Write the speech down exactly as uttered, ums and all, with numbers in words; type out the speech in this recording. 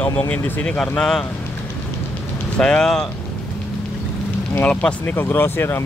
Omongin di sini karena saya ngelepas nih ke grosir.